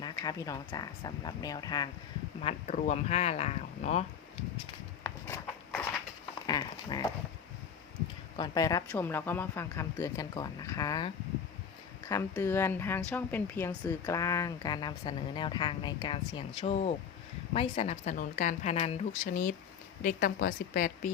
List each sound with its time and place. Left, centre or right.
0.0 s a woman's voice: centre
5.0 s a sound: centre
8.4 s a woman's voice: centre; by 21.1 s left